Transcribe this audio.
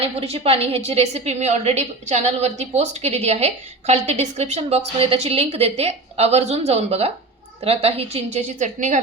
पाणीपुरीची पाणी ह्याची रेसिपी मी ऑलरेडी चॅनलवरती पोस्ट केलेली आहे. खालती डिस्क्रिप्शन बॉक्समध्ये त्याची लिंक देते, आवर्जून जाऊन बघा. तर आता ही चिंचेची चटणी घाल.